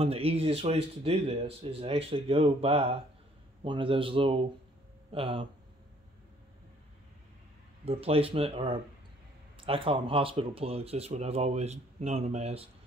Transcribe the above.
One of the easiest ways to do this is to actually go buy one of those little replacement, or I call them hospital plugs. That's what I've always known them as.